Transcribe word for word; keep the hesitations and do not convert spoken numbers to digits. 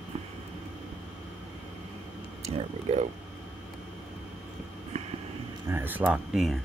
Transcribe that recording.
There we go. That's locked in.